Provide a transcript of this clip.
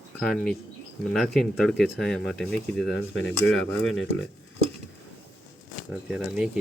ખાંડની નાખીને તડકે છાયા માટે મેકી દીધા. અંશભાઈને ગળા ભાવે ને એટલે અત્યારે મેકી.